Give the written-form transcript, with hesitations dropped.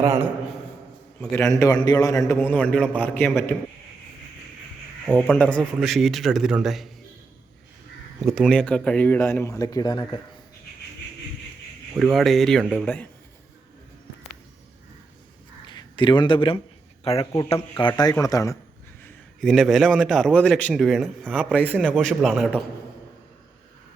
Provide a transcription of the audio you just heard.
ആണ്. നമുക്ക് രണ്ട് വണ്ടിയോളം, 2-3 വണ്ടിയോളം പാർക്ക് ചെയ്യാൻ പറ്റും. Open terrace full ഷീറ്റിട്ട് എടുത്തിട്ടുണ്ട്. നമുക്ക് തുണിയൊക്കെ കഴുകിയിടാനും അലക്കിയിടാനൊക്കെ ഒരുപാട് ഏരിയ ഉണ്ട് ഇവിടെ. തിരുവനന്തപുരം കഴക്കൂട്ടം കാട്ടായിക്കോണത്താണ്. ഇതിന്റെ വില വന്നിട്ട് 60 ലക്ഷം രൂപയാണ്. ആ പ്രൈസ് നെഗോഷ്യബിളാണ് കേട്ടോ.